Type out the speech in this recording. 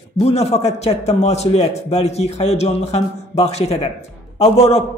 Bu nafaqat katta mas'uliyat, balki hayajonni ham baxsh etadi. Avvalroq.